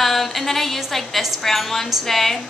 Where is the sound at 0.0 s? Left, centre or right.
Centre.